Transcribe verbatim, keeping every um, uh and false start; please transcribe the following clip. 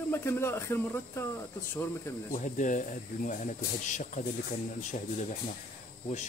ما كاملة آخر مرة حتى ثلاث شهور ما كاملاش. وهاد هاد المعاناة وهاد الشق هذا اللي كنشاهدوا دابا حنا، واش؟